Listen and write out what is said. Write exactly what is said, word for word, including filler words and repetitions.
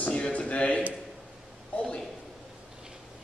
Here today only.